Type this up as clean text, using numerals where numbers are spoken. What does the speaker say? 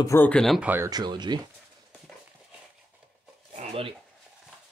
The Broken Empire trilogy. Come on, buddy.